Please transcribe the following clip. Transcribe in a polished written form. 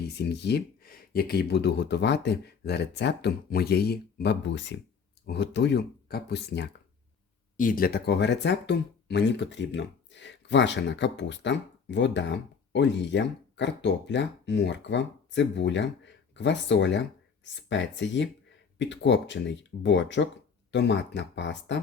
Сім'ї, який буду готувати за рецептом моєї бабусі. Готую капусняк. І для такого рецепту мені потрібно квашена капуста, вода, олія, картопля, морква, цибуля, квасоля, спеції, підкопчений бочок, томатна паста.